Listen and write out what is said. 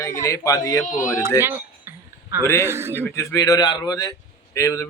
പതിയെ പോരുത്. ഒരു ലിമിറ്റ് സ്പീഡ് ഒരു 60-70.